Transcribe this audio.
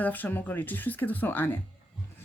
Zawsze mogę liczyć. Wszystkie to są Anie.